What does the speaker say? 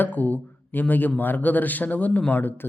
ಬೆಳಕು ನಿಮಗೆ ಮಾರ್ಗದರ್ಶನವನ್ನು ಮಾಡುತ್ತದೆ.